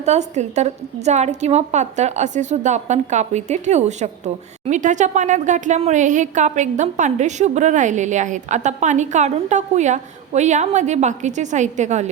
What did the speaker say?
असतील तर जाड किंवा पातळ असे सुद्धा आपण काप इथे ठेवू शकतो. मिठाच्या पाण्यात घातल्यामुळे हे काप एकदम पांढरे शुभ्र राहिलेले आहेत. आता पाणी काढून टाकूया व यामध्ये बाकीचे साहित्य घालूया.